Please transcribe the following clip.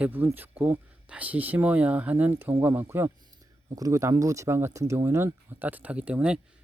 대부분 죽고 다시 심어야 하는 경우가 많고요. 그리고 남부 지방 같은 경우에는 따뜻하기 때문에.